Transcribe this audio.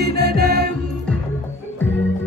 Dem.